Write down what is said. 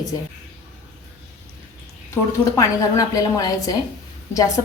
थोडं थोडं पाणी घालून आपल्याला मळायचं आहे. जास्त.